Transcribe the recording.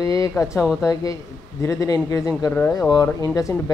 ये एक अच्छा होता है कि धीरे धीरे इंक्रीजिंग कर रहा है। और इंडसइंड।